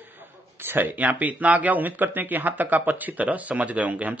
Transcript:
6, यहाँ पे इतना आ गया। उम्मीद करते हैं कि यहां तक आप अच्छी तरह समझ गए होंगे। हम।